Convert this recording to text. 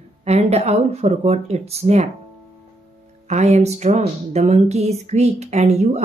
And the owl forgot its nap. I am strong, the monkey is quick, and you